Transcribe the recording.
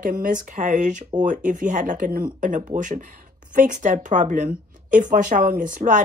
A miscarriage, or if you had like an abortion, fix that problem. If washawa ngesilwane.